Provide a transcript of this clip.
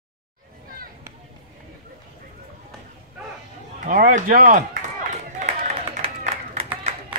All right, John.